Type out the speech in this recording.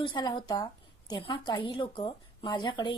झाला होता तेव्हा काही लोक माझ्याकडे.